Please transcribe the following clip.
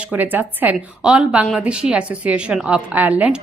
করে যাচ্ছেন All Bangladeshi Association of Ireland।